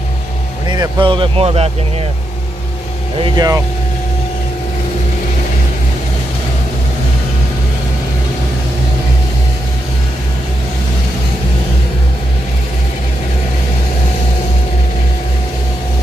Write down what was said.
We need to put a little bit more back in here. There you go.